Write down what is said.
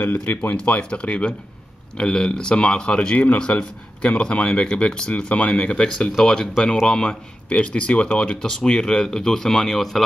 ال 3.5 تقريبا السماعة الخارجية. من الخلف كاميرا 8 ميجا بكسل، 8 ميجا بكسل، تواجد بانوراما في HTC وتواجد تصوير ذو 8.